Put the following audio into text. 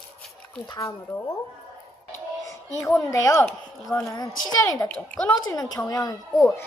그럼 다음으로 이건데요. 이거는 치젤인데 좀 끊어지는 경향이 있고.